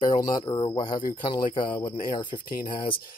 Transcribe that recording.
barrel nut or what have you, kind of like what an AR-15 has.